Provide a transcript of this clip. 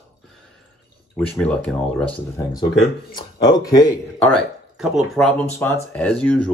Wish me luck in all the rest of the things, okay? Okay, all right. Couple of problem spots as usual.